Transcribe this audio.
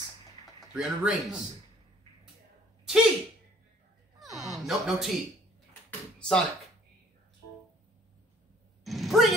300 rings. T! Nope, no T. Sonic. Bring